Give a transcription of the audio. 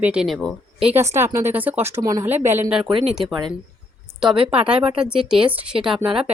বেটে নেব। এই কাজটা আপনাদের কাছে কষ্ট মনে হলে ব্লেন্ডার করে নিতে পারেন, তবে পাটায় বাটার যে টেস্ট সেটা আপনারা